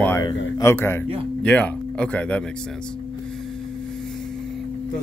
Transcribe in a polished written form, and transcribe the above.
Wire. Okay. Yeah. Yeah. Okay, that makes sense.